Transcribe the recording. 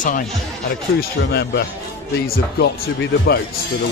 Time and a cruise to remember. These have got to be the boats that are